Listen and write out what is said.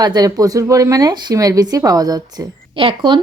বাজারে প্রচুর পরিমাণে শিমের বিচি পাওয়া যাচ্ছে। এখন।